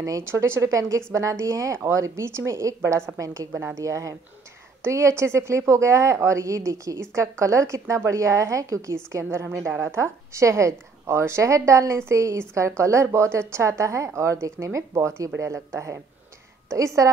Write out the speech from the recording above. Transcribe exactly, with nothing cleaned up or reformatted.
मैंने छोटे छोटे पैनकेक्स बना दिए हैं और बीच में एक बड़ा सा पैनकेक बना दिया है। तो ये अच्छे से फ्लिप हो गया है और ये देखिए इसका कलर कितना बढ़िया आया है, क्योंकि इसके अंदर हमने डाला था शहद और शहद डालने से इसका कलर बहुत अच्छा आता है और देखने में बहुत ही बढ़िया लगता है। तो इस तरह।